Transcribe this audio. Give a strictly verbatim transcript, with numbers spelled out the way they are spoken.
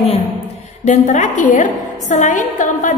Dan terakhir, selain keempat